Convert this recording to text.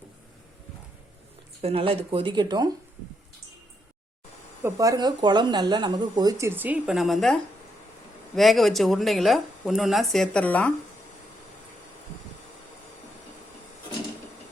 இப்போ நல்லா இது கொதிக்கட்டும். இப்போ பாருங்கள், குழம்பு நல்லா நமக்கு கொதிச்சிருச்சு. இப்போ நம்ம அந்த வேக வச்ச உருண்டைகளை ஒன்று ஒன்றா சேர்த்துடலாம்.